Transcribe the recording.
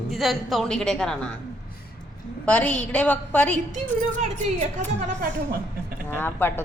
तिचं तोंड इकडे करा ना. परी, इकडे बघ परी. किती व्हिडिओ काढते, एखादा मला पाठव मग. हा, पाठव.